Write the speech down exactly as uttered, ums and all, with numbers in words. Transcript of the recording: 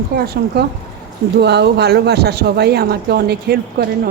অসংখ্য দোয়া ও ভালোবাসা, সবাই আমাকে অনেক হেল্প করেন।